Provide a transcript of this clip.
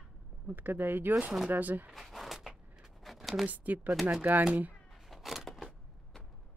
Вот когда идешь, он даже хрустит под ногами.